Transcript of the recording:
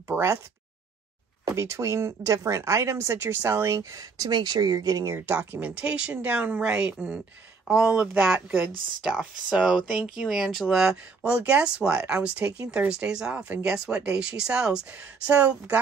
breath between different items that you're selling to make sure you're getting your documentation down right and all of that good stuff. So thank you, Angela. Well, guess what? I was taking Thursdays off, and guess what day she sells? So